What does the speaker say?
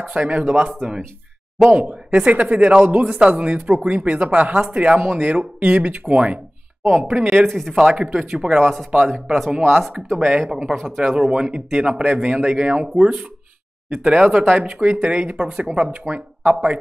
Que isso aí me ajuda bastante. Bom, Receita Federal dos Estados Unidos procura empresa para rastrear Monero e Bitcoin. Bom, primeiro, esqueci de falar, CryptoSteel para gravar suas palavras de recuperação no Aço, CryptoBR para comprar sua Trezor One e ter na pré-venda e ganhar um curso. E Trezor tá e Bitcoin Trade para você comprar Bitcoin a partir